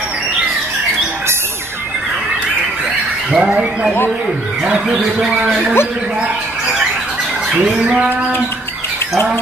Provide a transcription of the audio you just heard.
Baik lagi, masih hitungan mundur Pak. 5.